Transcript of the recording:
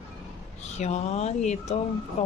यार ये तो।